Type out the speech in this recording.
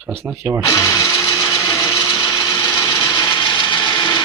Kasnak yavaş dönecek.